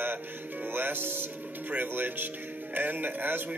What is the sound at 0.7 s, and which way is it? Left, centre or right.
Music, right.